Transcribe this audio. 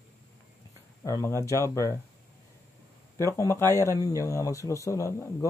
Or mga jobber. Pero kung makaya ra ninyo nga magsulo-sulo, go.